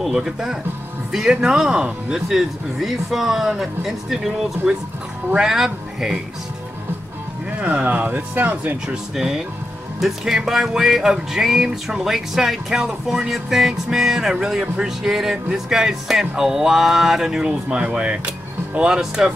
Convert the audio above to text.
Look at that. Vietnam. This is Vifon instant noodles with crab paste. Yeah, this sounds interesting. This came by way of James from Lakeside, California. Thanks, man. I really appreciate it. This guy sent a lot of noodles my way. A lot of stuff.